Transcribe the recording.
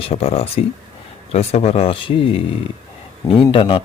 ரிஷபராசி. ரிஷபராசி நீண்ட.